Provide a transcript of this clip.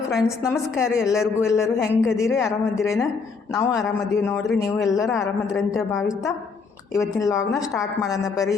Friends, ನಮಸ್ಕಾರ ಎಲ್ಲರಿಗೂ. ಎಲ್ಲರೂ ಹೆಂಗದೀರಿ? ಆರಾಮದಿರೇನ? ನಾವು ಆರಾಮದೀವಿ ನೋಡ್ರಿ. ನೀವು ಎಲ್ಲರೂ ಆರಾಮದಿರಿ ಅಂತ ಭಾವಿಸ್ತಾ ಇವತ್ತಿನ ಲಾಗ್ನ ಸ್ಟಾರ್ಟ್ ಮಾಡೋಣ ಬರ್ರಿ.